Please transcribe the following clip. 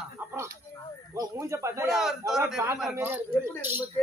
அப்புறம் உன் மூஞ்ச பார்த்தா பாக்குற மாதிரியே இருக்கு. எப்படி இருக்கும்?